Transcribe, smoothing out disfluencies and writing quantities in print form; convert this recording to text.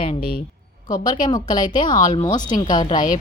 అండి. కొబ్బరికాయ ముక్కలు అయితే ఆల్మోస్ట్ ఇంకా డ్రై.